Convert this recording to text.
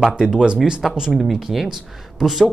Bater 2.000 e você está consumindo 1.500, para o seu